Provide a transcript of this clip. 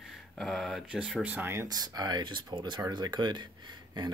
Just for science, I just pulled as hard as I could, and